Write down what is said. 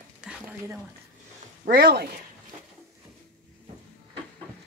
The hell are you doing? Really?